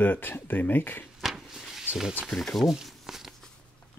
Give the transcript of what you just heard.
That they make. So that's pretty cool.